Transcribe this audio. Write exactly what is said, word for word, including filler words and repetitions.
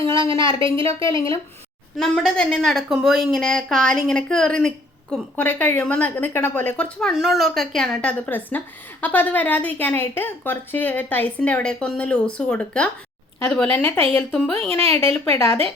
നിങ്ങളങ്ങനെ ആരുടെയെങ്കിലുമൊക്കെ അല്ലെങ്കിലും നമ്മുടെ തന്നെ നടക്കുമ്പോൾ ഇങ്ങനെ കാലിങ്ങനെ കയറി നിൽക്കും, കുറേ കഴിയുമ്പോൾ നിൽക്കണ പോലെ. കുറച്ച് വണ്ണമുള്ളവർക്കൊക്കെയാണ് കേട്ടോ അത് പ്രശ്നം. അപ്പോൾ അത് വരാതിരിക്കാനായിട്ട് കുറച്ച് തൈസിന്റെ അവിടേക്കൊന്ന് ലൂസ് കൊടുക്കുക. അതുപോലെ തന്നെ തയ്യൽ തുമ്പ് ഇങ്ങനെ ഇടയിൽ പെടാതെ.